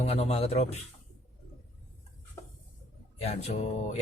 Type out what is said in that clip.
Ano mga katrops. Yan, so.